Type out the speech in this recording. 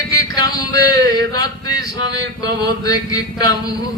কি কান্দে, রাত্রি স্বামীর কবর দেখি কান্দে।